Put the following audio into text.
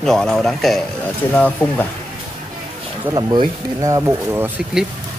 Nhỏ nào đáng kể ở trên khung cả, rất là mới. Đến bộ xích líp.